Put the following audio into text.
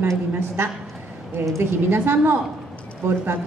まいりました。ぜひ皆さんもボールパーク。